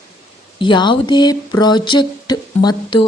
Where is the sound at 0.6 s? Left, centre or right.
Centre.